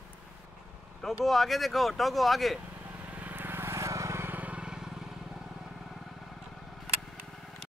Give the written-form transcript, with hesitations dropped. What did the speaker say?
Togo आगे देखो, Togo आगे।